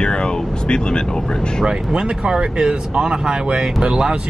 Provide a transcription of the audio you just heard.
Zero speed limit overage. Right. When the car is on a highway, it allows